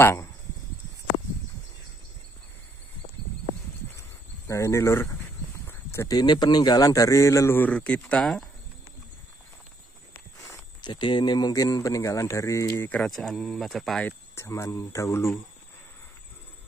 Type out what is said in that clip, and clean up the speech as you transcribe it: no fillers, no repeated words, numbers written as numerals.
Nah ini lur, jadi ini peninggalan dari leluhur kita. Jadi ini mungkin peninggalan dari kerajaan Majapahit zaman dahulu.